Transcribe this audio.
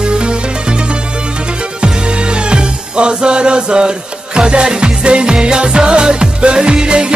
Azar azar kader bize ne yazar böyle.